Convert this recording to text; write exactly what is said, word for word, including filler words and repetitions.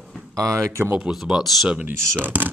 I come up with about seventy-seven.